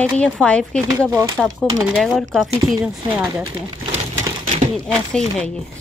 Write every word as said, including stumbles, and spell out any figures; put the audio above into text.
ये फाइव के जी का बॉक्स आपको मिल जाएगा और काफ़ी चीज़ें उसमें आ जाती हैं। ये ऐसे ही है ये।